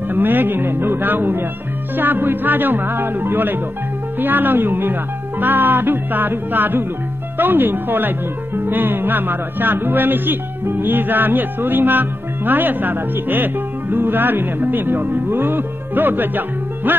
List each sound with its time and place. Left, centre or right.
0.1 s speech: right